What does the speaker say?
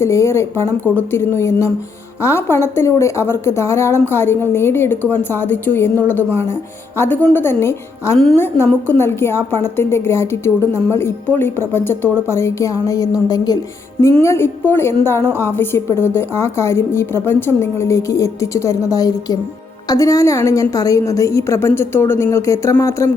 ലേറെ പണം കൊടുത്തിരുന്നു എന്നും ആ പണത്തിലൂടെ അവർക്ക് ധാരാളം കാര്യങ്ങൾ നേടിയെടുക്കുവാൻ സാധിച്ചു എന്നുള്ളതുമാണ്. അതുകൊണ്ട് തന്നെ അന്ന് നമുക്ക് നൽകിയ ആ പണത്തിന്റെ ഗ്രാറ്റിറ്റ്യൂഡ് നമ്മൾ ഇപ്പോൾ ഈ പ്രപഞ്ചത്തോട് പറയുകയാണ് എന്നുണ്ടെങ്കിൽ നിങ്ങൾ ഇപ്പോൾ എന്താണോ ആവശ്യപ്പെടുന്നത് ആ കാര്യം ഈ പ്രപഞ്ചം നിങ്ങളിലേക്ക് എത്തിച്ചു തരുന്നതായിരിക്കും. അതിനാലാണ് ഞാൻ പറയുന്നത്, ഈ പ്രപഞ്ചത്തോട് നിങ്ങൾക്ക് എത്രമാത്രം